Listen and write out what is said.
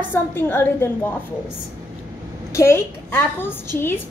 Something other than waffles. Cake, apples, cheese,